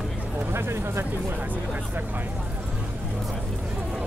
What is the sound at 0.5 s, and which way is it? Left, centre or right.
Speech, right.